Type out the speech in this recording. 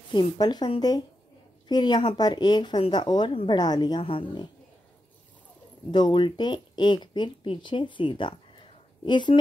Simple फंदे, फिर यहाँ पर एक फंदा और बढ़ा लिया हमने, दो उल्टे, एक फिर पीछे सीधा। इसमें।